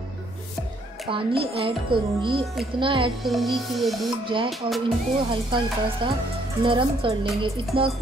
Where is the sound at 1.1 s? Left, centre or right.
Right.